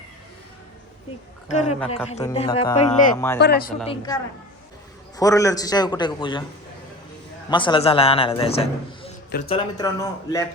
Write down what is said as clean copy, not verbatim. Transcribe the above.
ते काय नका तुम्ही नका माझ्या मागं परत शूटिंग करा. फोर व्हीलरची चावी कुठे आहे का पूजा? मसाला झाला, आणायला जायचा आहे. तर चला मित्रांनो, लॅब.